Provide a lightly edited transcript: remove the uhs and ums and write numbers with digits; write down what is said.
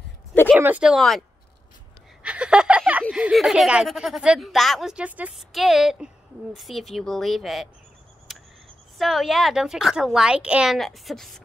The camera's still on. Okay, guys, so that was just a skit. Let's see if you believe it. So, yeah, don't forget to like and subscribe.